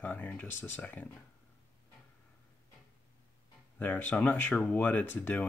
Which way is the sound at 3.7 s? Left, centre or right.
Left.